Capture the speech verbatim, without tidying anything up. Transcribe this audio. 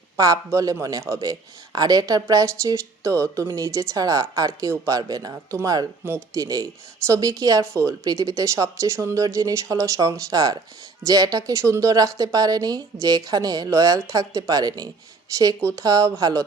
পাপ বলে মনে হবে। আর এটার প্রায়শ্চিত্ত তুমি নিজে ছাড়া আর কেউ পারবে না, তোমার মুক্তি নেই। So be careful. পৃথিবীতে সবচেয়ে সুন্দর জিনিস হলো সংসার। যে এটাকে সুন্দর রাখতে পারেনি, যে এখানে লয়াল থাকতে পারেনি, সে কোথাও ভালো।